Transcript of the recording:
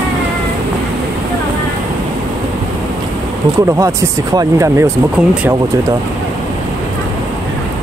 不过的话，70块应该没有什么空调，我觉得。